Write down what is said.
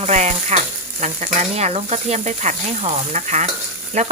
แรงๆค่ะ หลังจากนั้นเนี่ยลงกระเทียมไปผัดให้หอมนะคะ แล้วก็